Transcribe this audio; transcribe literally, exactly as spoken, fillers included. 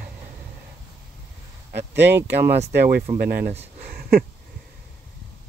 I think I'm gonna stay away from bananas.